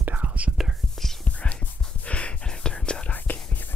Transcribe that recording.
Thousand hertz, right? And it turns out I can't even.